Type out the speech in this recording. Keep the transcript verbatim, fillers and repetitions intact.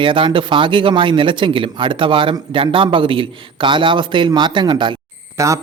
ഏതാണ്ട് ഭാഗികമായി നിലച്ചെങ്കിലും അടുത്ത വാരം രണ്ടാം പകുതിയിൽ കാലാവസ്ഥയിൽ മാറ്റം കണ്ടാൽ.